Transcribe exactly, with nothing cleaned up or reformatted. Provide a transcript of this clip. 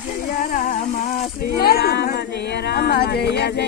Jaya Rama Srirama Jaya Rama Jaya.